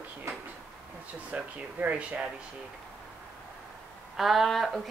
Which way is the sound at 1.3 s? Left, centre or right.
Right.